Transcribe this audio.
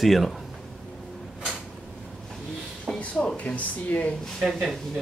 See or not? He sort of can see eh. Can.